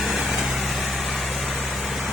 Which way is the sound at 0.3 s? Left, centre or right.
Centre.